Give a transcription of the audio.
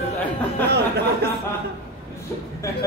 No, no.